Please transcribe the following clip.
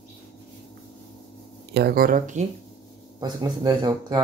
E agora aqui, você começa a desenhar o